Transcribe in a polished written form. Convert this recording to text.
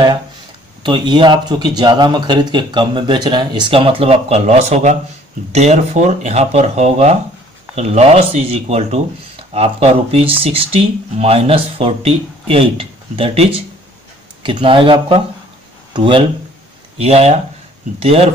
आया। तो ये आप चूंकि ज़्यादा में खरीद के कम में बेच रहे हैं, इसका मतलब आपका लॉस होगा। देयरफॉर यहाँ पर होगा loss is equal to आपका ₹60 minus 48, that is कितना आएगा आपका 12, ये आया। देयर।